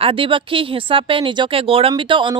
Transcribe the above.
আদিবাসী হিচাপে নিজকে গৌৰৱান্বিত।